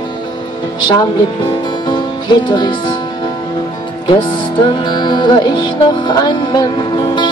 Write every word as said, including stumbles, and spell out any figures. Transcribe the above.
Schamlippen, Klitoris. Gestern war ich noch ein Mensch.